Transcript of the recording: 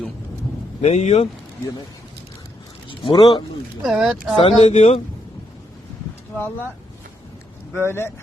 Ne yiyorsun? Yemek. Muro Evet. sen ne diyorsun? Valla böyle.